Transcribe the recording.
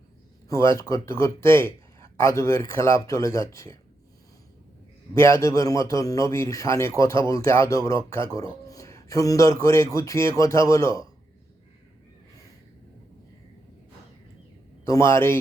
ওয়াজ করতে করতে আদবের খেলাফ চলে যাচ্ছে। বেয়াদবের মতো নবীর শানে কথা বলতে আদব রক্ষা করো, সুন্দর করে গুছিয়ে কথা বলো। তোমার এই।